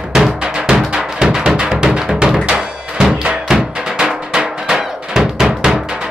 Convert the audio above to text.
(no speech)